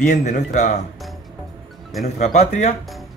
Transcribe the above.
Bien de nuestra patria.